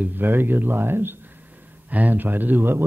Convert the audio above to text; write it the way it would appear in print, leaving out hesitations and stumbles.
Very good lives and try to do what